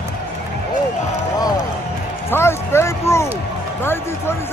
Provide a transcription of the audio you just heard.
Oh my God. Tice Babe Ruth, 1927.